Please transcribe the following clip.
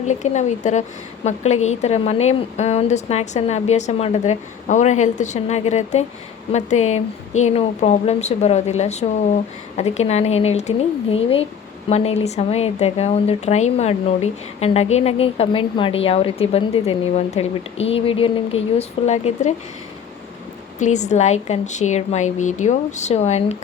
ಮಾಡಲಿಕ್ಕೆ ನಾವು ಈ ಥರ ಮಕ್ಕಳಿಗೆ ಈ ಥರ ಮನೆ ಒಂದು ಸ್ನ್ಯಾಕ್ಸನ್ನು ಅಭ್ಯಾಸ ಮಾಡಿದ್ರೆ ಅವರ ಹೆಲ್ತ್ ಚೆನ್ನಾಗಿರುತ್ತೆ ಮತ್ತು ಏನು ಪ್ರಾಬ್ಲಮ್ಸು ಬರೋದಿಲ್ಲ. ಸೊ ಅದಕ್ಕೆ ನಾನು ಏನು ಹೇಳ್ತೀನಿ, ನೀವೇ ಮನೆಯಲ್ಲಿ ಸಮಯ ಇದ್ದಾಗ ಒಂದು ಟ್ರೈ ಮಾಡಿ ನೋಡಿ and again again comment ಮಾಡಿ ಯಾವ ರೀತಿ ಬಂದಿದೆ ನೀವು ಅಂತ ಹೇಳಿಬಿಟ್ಟು. ಈ ವಿಡಿಯೋ ನಿಮಗೆ ಯೂಸ್ಫುಲ್ ಆಗಿದ್ದರೆ please like and share my video. So and.